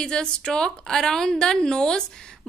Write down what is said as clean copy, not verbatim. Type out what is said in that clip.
Is a stroke around the nose.